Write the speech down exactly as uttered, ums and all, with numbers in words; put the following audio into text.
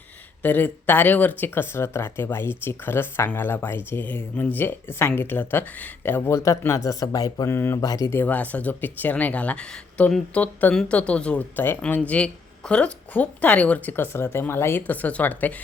तर तारेवरची कसरत राहते बाईची, खरंच सांगायला पाहिजे. म्हणजे सांगितलं तर बोलतात ना, जसं बाई पण भारी देवा असा जो पिक्चर नाही घाला तो तो तंत तो जुळतो आहे. म्हणजे खरंच खूप तारेवरची कसरत आहे, मलाही तसंच वाटतं आहे.